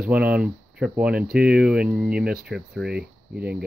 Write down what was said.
Went on trip 1 and 2, and you missed trip 3. You didn't go.